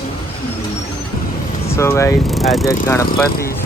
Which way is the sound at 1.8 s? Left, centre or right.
Centre.